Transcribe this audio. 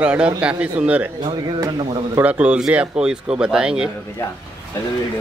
अडर काफ़ी सुंदर है, थोड़ा क्लोजली आपको इसको बताएंगे।